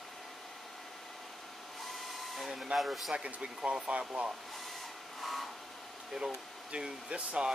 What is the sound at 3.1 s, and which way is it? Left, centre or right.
Speech, right.